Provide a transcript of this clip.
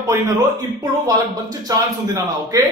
పోయినారో ఇప్పుడు వాళ్ళకి మంచి ఛాన్స్ ఉంది నాన్న. ఓకే.